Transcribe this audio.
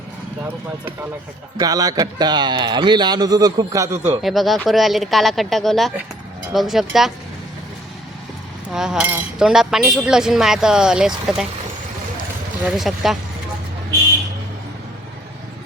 10 रुपयाचा काला खट्टा. काला खट्टा आम्ही लहान होतो तर खूप खात होतो. हे बघा, करू आले काला खट्टा गोला, बघू शकता. हा हा हा तोंडात पाणी सुटलं असेल, माया तर लय सुटत आहे, बघू शकता.